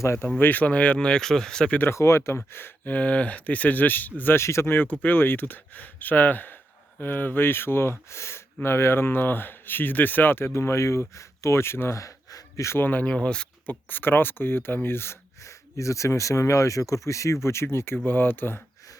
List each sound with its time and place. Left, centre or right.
0.3 s speech: left; by 1.7 s centre
1.9 s speech: left
2.9 s speech: left
4.4 s speech: left
11.9 s a sound: left
12.7 s speech: left
13.1 s speech: centre
13.7 s speech: left
15.4 s speech: left